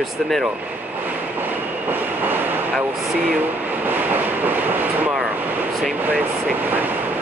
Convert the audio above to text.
Just the middle. I will see you tomorrow. Same place, same time.